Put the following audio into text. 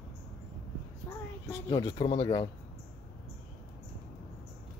Sorry, buddy. Just put them on the ground.